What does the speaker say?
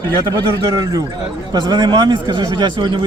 Я тебе дуже дуже люблю. Позвони мамі, скажи, що я сьогодні.